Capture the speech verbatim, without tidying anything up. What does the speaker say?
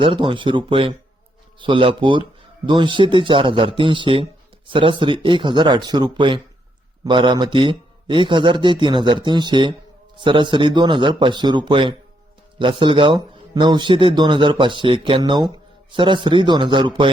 हजार दोनशे रुपये. सोलापूर दोनशे ते चार हजार तीनशे, सरासरी एक हजार आठशे रुपये. बारामती एक हजार ते तीन हजार तीनशे, सरासरी दोन हजार पाचशे रुपये. लासलगाव नऊशे ते दोन हजार पाचशे एक्क्याण्णव, सरासरी दोन हजार रुपये.